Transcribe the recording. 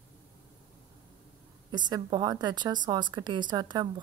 इससे बहुत अच्छा सॉस का टेस्ट आता है।